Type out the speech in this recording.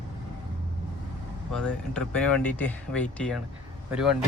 അപ്പോൾ അത് ട്രിപ്പിന് വേണ്ടിയിട്ട് വെയിറ്റ് ചെയ്യാണ്. ഒരു വണ്ടി.